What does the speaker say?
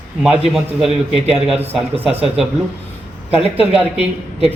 మాజీ మంత్రివర్యులు కేటీఆర్ గారు, స్థానిక శాసనసభ్యులు, కలెక్టర్ గారికి.